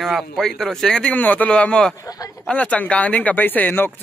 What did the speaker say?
Poi ta lo, seng ding um naw ta lo a maw. An la changkang ding ka beisei nawk.